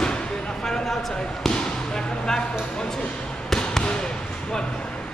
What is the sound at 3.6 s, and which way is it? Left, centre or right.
Basketball bounce, left.